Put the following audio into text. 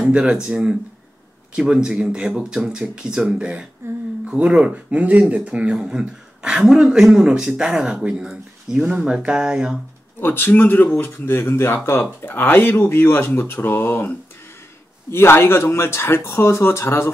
만들어진 기본적인 대북 정책 기조인데 그거를 문재인 대통령은 아무런 의문 없이 따라가고 있는 이유는 뭘까요? 질문 드려보고 싶은데, 근데 아까 아이로 비유하신 것처럼 이 아이가 정말 잘 커서 자라서.